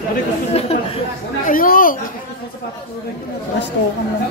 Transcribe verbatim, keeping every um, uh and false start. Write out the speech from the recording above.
Ayo! Trash talkan lang.